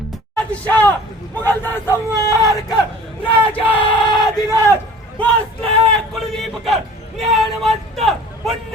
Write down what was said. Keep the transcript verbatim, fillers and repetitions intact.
बादशाह, मुघल संहारक, राजाधिराज भोसले कुलदीपक, ज्ञानवंत पुण्य.